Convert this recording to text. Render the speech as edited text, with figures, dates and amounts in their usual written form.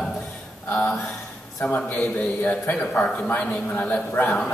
Someone gave a trailer park in my name when I left Brown.